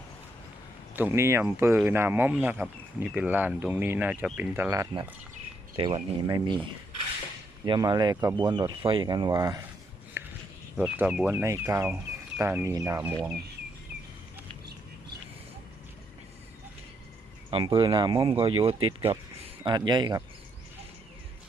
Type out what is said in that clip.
ตรงนี้อำเภอนาม่อมนะครับ นี่เป็นลานตรงนี้น่าจะเป็นตลาดนัด แต่วันนี้ไม่มี เดี๋ยวมาแลกขบวนรถไฟกันว่า รถขบวนในก้าวตานีนาม่วง อำเภอนาม่อมก็อยู่ติดกับอาดใหญ่ครับ